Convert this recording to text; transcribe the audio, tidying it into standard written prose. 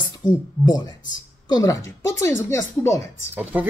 Gniazdku bolec? Konradzie, po co jest w gniazdku bolec?